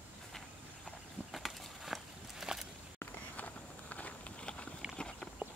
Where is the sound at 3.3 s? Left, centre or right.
Left.